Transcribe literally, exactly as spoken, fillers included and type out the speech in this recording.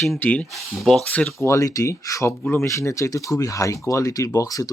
মেশিনটির বক্সের কোয়ালিটি সবগুলো মেশিনের চাইতে খুবই হাই কোয়ালিটির বক্সে।